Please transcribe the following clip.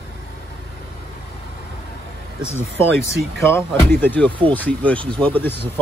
This is a 5-seat car. I believe they do a 4-seat version as well, but this is a